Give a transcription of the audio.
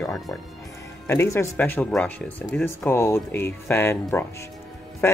Artwork. And these are special brushes, and this is called a fan brush. Fan